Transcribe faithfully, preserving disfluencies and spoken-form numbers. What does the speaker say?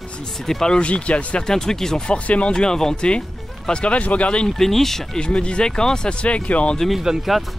C'était pas logique, il y a certains trucs qu'ils ont forcément dû inventer. Parce qu'en fait, je regardais une péniche et je me disais comment ça se fait qu'en deux mille vingt-quatre,